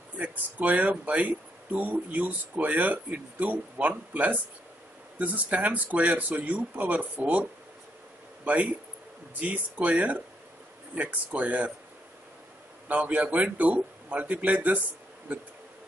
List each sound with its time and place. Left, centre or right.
0.2 s speech: right
9.3 s speech: right
12.8 s speech: right